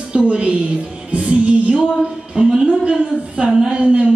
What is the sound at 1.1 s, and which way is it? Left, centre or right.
Music, right.